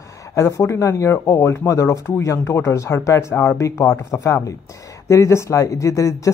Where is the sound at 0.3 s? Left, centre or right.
Left.